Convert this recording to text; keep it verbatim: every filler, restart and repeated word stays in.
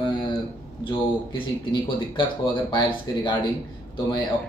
जो किसी किन्हीं को दिक्कत हो अगर पाइल्स के रिगार्डिंग, तो मैं।